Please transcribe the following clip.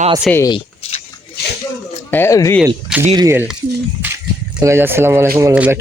আছে এই real, be real. তো গাইজ, আসসালামু আলাইকুম, welcome back.